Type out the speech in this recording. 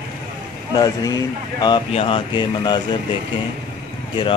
नाज़रीन, आप यहाँ के मनाज़िर देखें कि।